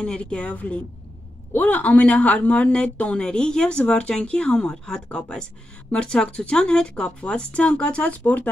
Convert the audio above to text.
էներգիայով լի։ Օրը ամենահարմարն է տոների և զվարճանքի համար, հատկապես մրցակցության հետ կապված ցանկացած սպորտ։